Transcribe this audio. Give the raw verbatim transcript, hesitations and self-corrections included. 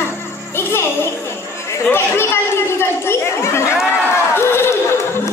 एक सेकंड, एक second. Technical difficulty.